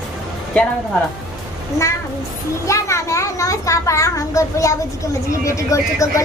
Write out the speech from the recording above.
क्या नाम है तुम्हारा? नाम सिया नाम है। नमस्कार, प्रणाम। हम गोरपुरिया जी के मझली बेटी गोर चुकल।